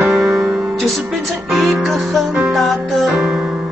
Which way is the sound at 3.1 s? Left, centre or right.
Centre.